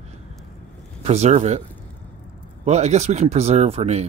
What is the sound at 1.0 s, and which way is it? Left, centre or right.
Speech, right.